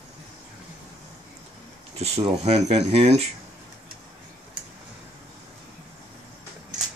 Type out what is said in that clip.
Just a little hand bent hinge.